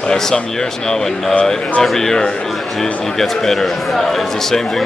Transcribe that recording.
Some years now, and every year he gets better. And it's the same thing.